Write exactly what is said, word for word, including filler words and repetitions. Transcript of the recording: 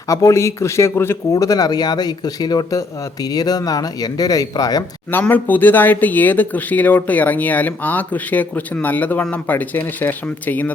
അപ്പോൾ ഈ കൃഷിയെക്കുറിച്ച് കൂടുതൽ അറിയാതെ ഈ കൃഷിയിലോട്ട് ആ, തിരിയരുതെന്നാണ് എന്റെ ഒരു അഭിപ്രായം. നമ്മൾ പുതിയതായിട്ട് ഏത് കൃഷിയിലോട്ട് ഇറങ്ങിയാലും ആ കൃഷിയെക്കുറിച്ച് നല്ലതുവണ്ണം പഠിച്ചതിന് ശേഷം ചെയ്യുന്നത്.